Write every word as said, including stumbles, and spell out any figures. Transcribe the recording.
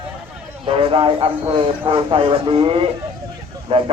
ในรายอำเภอโพไซวันนี้ นะครับ